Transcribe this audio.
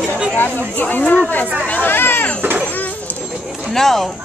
No.